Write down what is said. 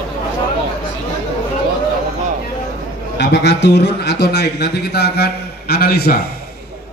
Apakah turun atau naik? Nanti kita akan analisa.